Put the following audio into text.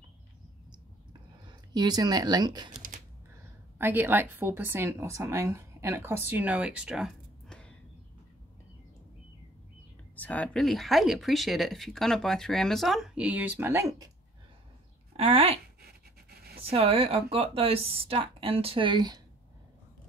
Using that link, I get like 4% or something, and it costs you no extra. So I'd really highly appreciate it if you're gonna buy through Amazon, you use my link. All right, so I've got those stuck into